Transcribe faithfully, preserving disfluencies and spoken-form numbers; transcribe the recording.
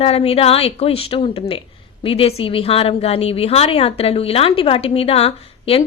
మీద ఎక్కువ ఇష్టం ఉంటుంది. విదేశీ విహారం కానీ, విహారయాత్రలు ఇలాంటి వాటి మీద.